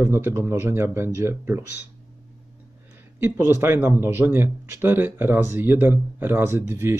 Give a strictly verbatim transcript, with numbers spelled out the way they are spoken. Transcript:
Pewno tego mnożenia będzie plus. I pozostaje nam mnożenie cztery razy jeden razy dwieście.